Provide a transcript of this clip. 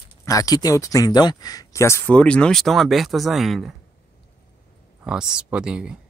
Aqui tem outro tendão que as flores não estão abertas ainda. Ó, vocês podem ver.